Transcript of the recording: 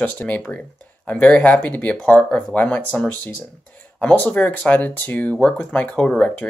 Justin Mabry. I'm very happy to be a part of the Limelight Summer Season. I'm also very excited to work with my co-director,